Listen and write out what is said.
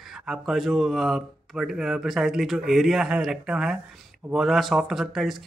आपका जो प्रिसाइजली जो एरिया है रेक्टम है वो बहुत ज़्यादा सॉफ्ट हो सकता है, जिसकी।